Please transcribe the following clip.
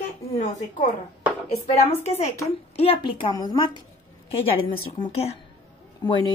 No se corra. Esperamos que seque y aplicamos mate, que ya les muestro cómo queda. Bueno.